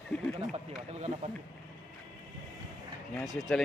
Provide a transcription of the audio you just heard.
यहाँ से चलेंगे।